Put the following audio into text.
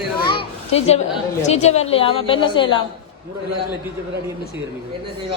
Teacher teacher வரலையா? அப்ப என்ன செய்யலாம்? டீச்சர் பின்னாடி என்ன செய்யறீங்க?